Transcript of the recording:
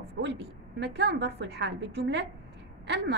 مفعول به. مكان ظرف الحال بالجملة أما.